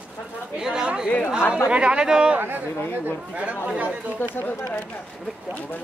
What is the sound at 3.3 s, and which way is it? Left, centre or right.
Speech, right.